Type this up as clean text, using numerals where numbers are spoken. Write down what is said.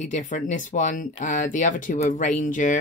Different. This one, the other two were Ranger.